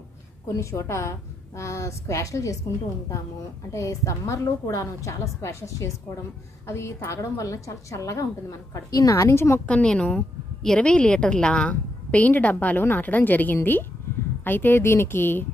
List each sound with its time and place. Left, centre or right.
0.5 s a woman's voice: left
3.7 s a woman's voice: left
9.7 s a woman's voice: centre; by 15.4 s left